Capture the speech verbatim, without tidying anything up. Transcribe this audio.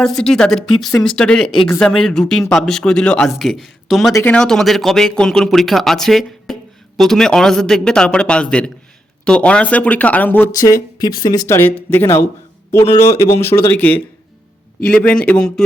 University তাদের fifth সেমিস্টারের এক্সামের রুটিন পাবলিশ করে দিল আজকে। তোমরা দেখে নাও তোমাদের কবে কোন কোন পরীক্ষা আছে। প্রথমে অনার্সের দেখবে, তারপরে পাসদের। তো অনার্সের পরীক্ষা আরম্ভ হচ্ছে ফিফথ সেমিস্টারে, দেখে নাও, পনেরো এবং ষোলো তারিখে ইলেভেন এবং।